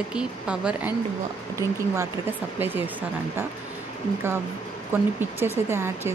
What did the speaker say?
Power and drinking వాటర్గా supply చేస్తారంట. ఇంకా కొన్ని పిక్చర్స్ అయితే యాడ్.